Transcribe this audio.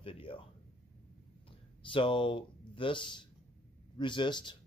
Video. So this resist